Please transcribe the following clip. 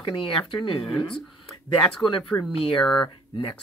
In the Afternoons. That's going to premiere next